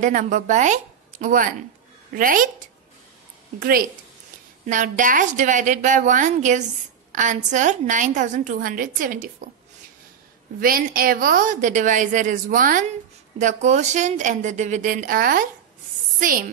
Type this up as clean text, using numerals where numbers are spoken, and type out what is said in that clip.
A number by 1, right? Great. Now dash divided by 1 gives answer 9274. Whenever the divisor is 1, the quotient and the dividend are same.